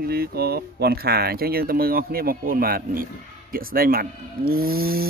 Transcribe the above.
ឬក៏វ៉ាន់ខាអញ្ចឹងយើងទៅមើលអស់គ្នាបងប្អូនបាទនេះជាក់ស្ដែងបាទ។